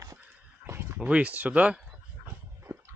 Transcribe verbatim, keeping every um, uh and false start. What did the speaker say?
Выезд сюда.